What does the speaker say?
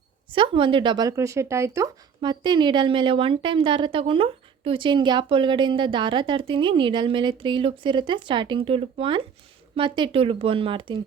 So ಒಂದು double crochet ಆಯಿತು. ಮತ್ತು ನೀಡಲ್ ಮೇಲೆ ಒನ್ ಟೈಮ್ ದಾರ ತಗೊಂಡು two chain gap ಒಳಗಡೆಯಿಂದ ದಾರ ತರ್ತೀನಿ. ನೀಡಲ್ ಮೇಲೆ ತ್ರೀ ಲೂಪ್ಸ್ ಇರುತ್ತೆ. Starting to loop one ಮತ್ತು to loop one ಮಾಡ್ತೀನಿ.